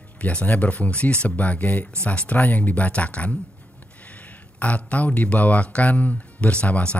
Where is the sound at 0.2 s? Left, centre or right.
Left.